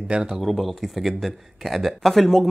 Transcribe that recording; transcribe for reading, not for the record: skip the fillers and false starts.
ادانا تجربه لطيفة جدا كاداء. ففي المجمل.